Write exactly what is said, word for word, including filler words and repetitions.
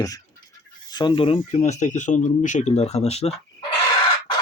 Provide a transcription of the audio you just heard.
Son durum, kümesteki son durum bu şekilde arkadaşlar.